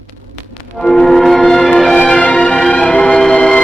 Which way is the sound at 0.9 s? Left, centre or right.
Centre.